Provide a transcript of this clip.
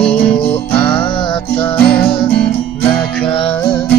あった中。